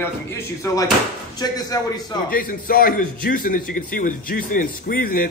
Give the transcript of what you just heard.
Out some issues. So like, check this out what he saw. What Jason saw, he was juicing this. You can see he was juicing and squeezing it.